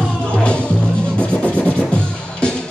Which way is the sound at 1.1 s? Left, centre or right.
Left.